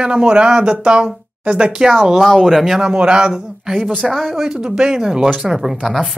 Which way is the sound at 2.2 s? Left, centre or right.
Centre.